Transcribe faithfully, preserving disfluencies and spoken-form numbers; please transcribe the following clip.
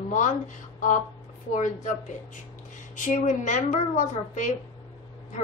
Mound up for the pitch. She remembered what her fav- her.